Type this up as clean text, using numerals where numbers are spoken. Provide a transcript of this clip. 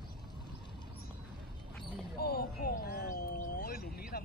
โอ้โหหลุมนี้ทำ